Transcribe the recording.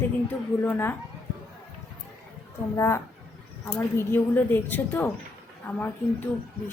কিন্তু ভুলো না। তোমরা আমার ভিডিওগুলো দেখছো তো? আমার কিন্তু।